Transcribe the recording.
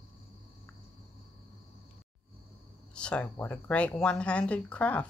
So what a great one-handed craft.